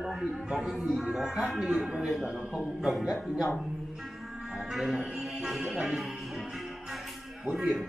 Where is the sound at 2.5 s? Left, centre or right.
Centre.